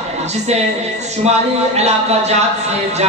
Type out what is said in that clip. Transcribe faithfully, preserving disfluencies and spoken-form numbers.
जिसे शुमाली इलाका जात से।